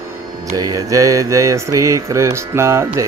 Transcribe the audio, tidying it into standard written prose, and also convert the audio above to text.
Jaya Jaya Jaya Srikrishna.